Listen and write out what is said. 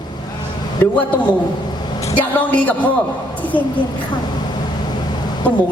หรือว่าตุ้มมงอยากลองดีกับพ่อ ใจเย็นๆค่ะ ตุ้มมง